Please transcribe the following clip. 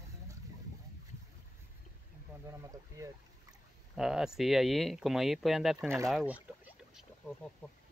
Cuando una matapía. Ah, sí, ahí, como ahí puede andarse en el agua. Ojo, ojo.